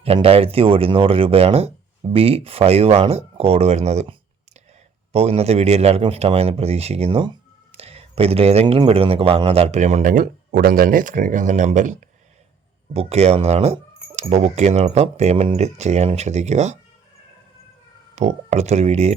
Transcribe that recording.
2100 രൂപയാണ്. B5 ആണ് code വരുന്നത്. അപ്പോൾ ഇന്നത്തെ വീഡിയോ എല്ലാവർക്കും ഇഷ്ടമായെന്ന് പ്രതീക്ഷിക്കുന്നു. അപ്പോൾ ഇതിലേതെങ്കിലും വീടുകൾ നിങ്ങൾക്ക് വാങ്ങാൻ താല്പര്യമുണ്ടെങ്കിൽ ഉടൻ തന്നെ സ്ക്രീനിൽ കാണുന്ന നമ്പറിൽ ബുക്ക് ചെയ്യാവുന്നതാണ്. അപ്പോൾ ബുക്ക് ചെയ്യുന്നതോടൊപ്പം പേയ്മെൻറ്റ് ചെയ്യാനും ശ്രദ്ധിക്കുക. അപ്പോൾ അടുത്തൊരു വീഡിയോ.